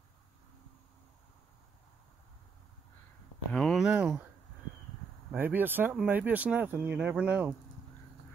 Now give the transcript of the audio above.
I don't know. Maybe it's something, maybe it's nothing. You never know.